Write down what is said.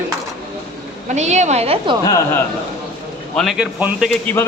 মানে ইএমআই, তাই তো? হ্যাঁ, অনেকের ফোন থেকে কিভাবে।